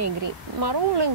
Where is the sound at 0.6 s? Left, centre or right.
Right.